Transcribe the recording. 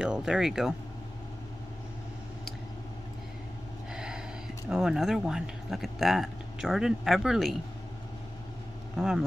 There you go. Oh, another one. Look at that. Jordan Eberle. Oh, I'm